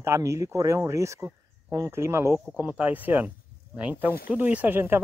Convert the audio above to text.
Plantar milho e correr um risco com um clima louco como está esse ano, né? Então tudo isso a gente